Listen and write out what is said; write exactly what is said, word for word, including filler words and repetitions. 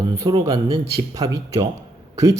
원소로 갖는 집합 있죠. 그.